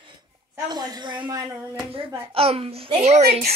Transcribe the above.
Someone's room, I don't remember, but Lori's.